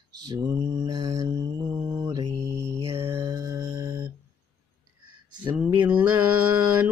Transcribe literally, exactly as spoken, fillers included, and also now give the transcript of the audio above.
Sunan Muria. Sembilan.